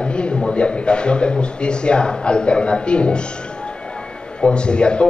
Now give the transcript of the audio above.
Mecanismos de aplicación de justicia alternativos, conciliatorios.